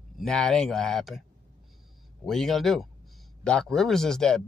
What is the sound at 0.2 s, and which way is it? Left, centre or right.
Speech, centre.